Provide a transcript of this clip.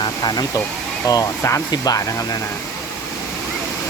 ทานน้ำตกก็30 บาทนะครับนะ